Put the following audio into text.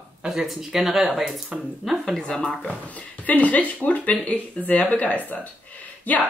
Also jetzt nicht generell, aber jetzt von dieser Marke. Finde ich richtig gut, bin ich sehr begeistert. Ja,